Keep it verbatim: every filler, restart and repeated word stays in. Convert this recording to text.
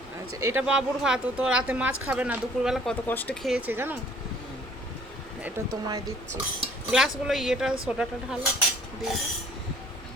আচ্ছা, এটা বাবুর ভাত, ও তো রাতে মাছ খাবে না, দুপুরবেলা কত কষ্টে খেয়েছে জানো। এটা তোমায় দিচ্ছি। গ্লাসগুলো ইয়েটা সোডাটা ঢালো, দিয়ে দাও।